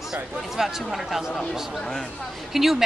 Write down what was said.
It's about $200,000. Can you imagine?